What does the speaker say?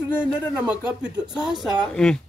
Tunaenda na makapito. Sasa.